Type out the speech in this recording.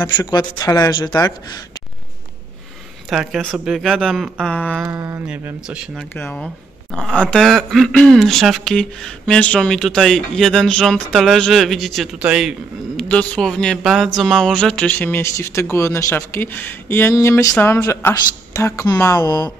Na przykład talerzy, tak? Tak, ja sobie gadam, a nie wiem, co się nagrało. No, a te szafki mieszczą mi tutaj jeden rząd talerzy. Widzicie, tutaj dosłownie bardzo mało rzeczy się mieści w te górne szafki. I ja nie myślałam, że aż tak mało.